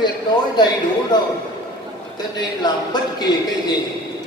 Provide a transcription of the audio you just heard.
Tuyệt đối đầy đủ rồi, cho nên làm bất kỳ cái gì.